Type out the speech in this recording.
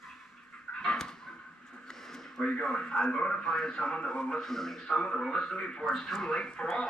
Where are you going? I'm going to find someone that will listen to me. Someone that will listen to me before it's too late for all.